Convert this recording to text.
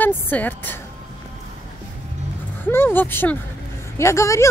Концерт. Ну, в общем, я говорила.